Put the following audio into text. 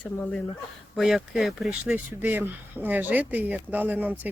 Малина. Бо як прийшли сюди жити, як дали нам цей